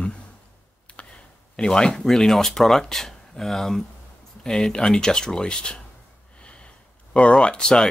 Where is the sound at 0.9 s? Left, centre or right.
Centre.